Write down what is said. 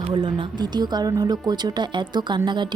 হলো না। দ্বিতীয় কারণ হলো কোচোটা এত কান্নাকাটি।